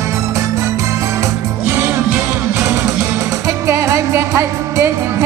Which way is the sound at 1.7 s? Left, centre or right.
Right.